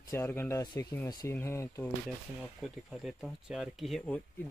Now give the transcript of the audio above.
4 गंडासे की मशीन है, तो इधर से मैं आपको दिखा देता हूँ, 4 की है। और